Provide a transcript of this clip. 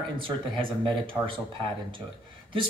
Insert that has a metatarsal pad into it. This